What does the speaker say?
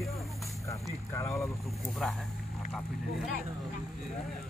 काफ़ी काला वाला दोस्तों कोबरा है और काफ़ी।